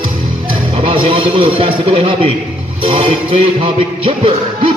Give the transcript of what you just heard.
Kabase on the move, pass to Kulay Habig. Habig fake, Habig jumper. Good.